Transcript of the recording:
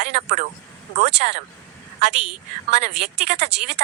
మారినప్పుడు గోచారం అది మన వ్యక్తిగత జీవిత.